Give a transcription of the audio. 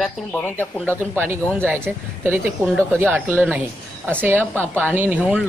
त्यातून भरून त्या कुंडातून पाणी घेऊन जायचे, तरी ते कुंड कधी आटलं नाही. असे या पाणी नेऊन.